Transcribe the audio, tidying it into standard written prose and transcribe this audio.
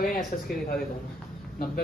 SS के दिखा देता हूँ, 90।